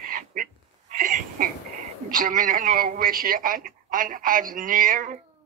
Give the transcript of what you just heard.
So mi nuh know where she and as near.